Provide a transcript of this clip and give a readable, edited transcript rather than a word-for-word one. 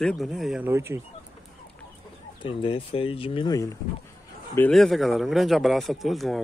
Cedo, né? E à noite tendência é ir diminuindo. Beleza, galera? Um grande abraço a todos.